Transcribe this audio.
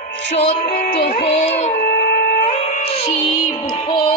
সত্য হোক, শিব হোক।